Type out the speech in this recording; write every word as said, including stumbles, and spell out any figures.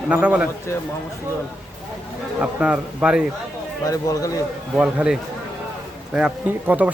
নামটা বলেন। হচ্ছে মোহাম্মদ সুজন। আপনার বাড়ি? বাড়ি বোয়ালখালী। বোয়ালখালী। তাই আপনি কত?